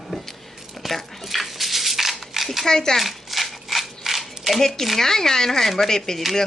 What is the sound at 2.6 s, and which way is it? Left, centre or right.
Speech, centre.